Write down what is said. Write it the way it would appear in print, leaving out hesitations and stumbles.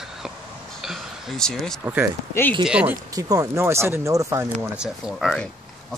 Are you serious? Okay. Yeah, you did. Keep going. Keep going. No, I said to notify me when it's at 4. All right. Okay.